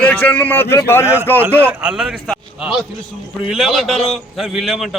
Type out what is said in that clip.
Election మాత్రం పాడు చేసుకోవద్దు. అల్లరికి ఇప్పుడు వీళ్ళేమంటారు సార్? వీళ్ళేమంటారు?